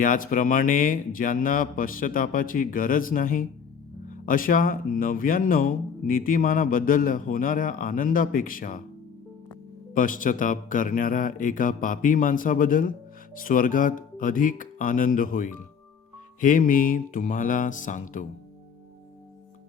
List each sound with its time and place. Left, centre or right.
0.0 s speech: left
9.9 s speech: left